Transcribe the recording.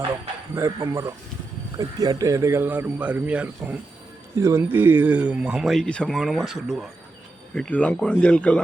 மரம், வேப்ப மரம், கத்தியாட்ட இலைகள்லாம் ரொம்ப அருமையாக இருக்கும். இது வந்து மகமாயிக்கு சமானமாக சொல்லுவாள். வீட்டிலலாம் குழந்தைகளுக்கெல்லாம்.